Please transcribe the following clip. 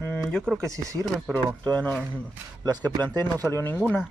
Yo creo que sí sirven, pero todavía no, las que planté no salió ninguna.